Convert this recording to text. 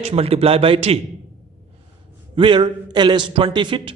Multiplied by T, where L is 20 feet.